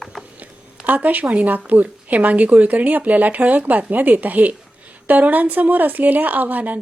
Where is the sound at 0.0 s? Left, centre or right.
Centre.